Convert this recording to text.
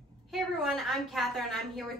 Hey everyone, I'm Catherine. I'm here with